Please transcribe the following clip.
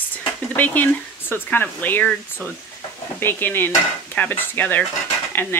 With the bacon, so it's kind of layered, so bacon and cabbage together, and